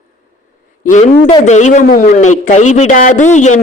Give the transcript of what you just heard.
எந்த தெய்வமும் உன்னை கைவிடாது.